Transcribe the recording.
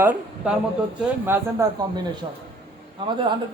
তার মধ্যে হচ্ছে ম্যাজেন্ডার কম্বিনেশন। আমাদের 100।